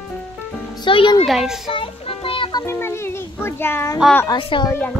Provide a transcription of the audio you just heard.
So, yun guys. Guys, mamaya kami maliligo dyan. Oo, so yan.